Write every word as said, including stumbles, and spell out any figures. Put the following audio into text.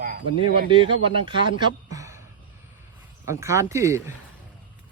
วันนี้วันดีครับวันอังคารครับ อังคารที่